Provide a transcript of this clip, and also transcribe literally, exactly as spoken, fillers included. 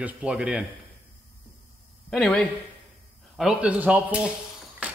Just plug it in. Anyway, I hope this is helpful.